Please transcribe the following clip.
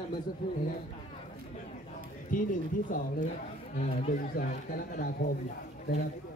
เมื่อสักครู่นะครับ ที่1ที่2นะครับ1 2 กรกฎาคมนะครับ